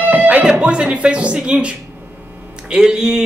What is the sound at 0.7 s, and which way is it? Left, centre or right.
Speech, right.